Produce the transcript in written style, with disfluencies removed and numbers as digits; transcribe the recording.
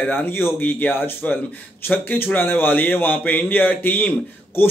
हैरानगी होगी कि आज फिल्म छक्के छुड़ाने वाली है। वहां पे इंडिया टीम।